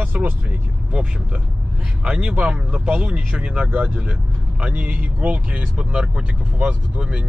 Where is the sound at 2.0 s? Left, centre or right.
Right.